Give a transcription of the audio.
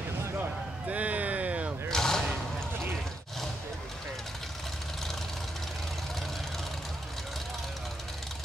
Damn.